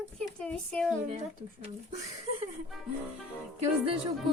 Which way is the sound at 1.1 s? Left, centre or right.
Right.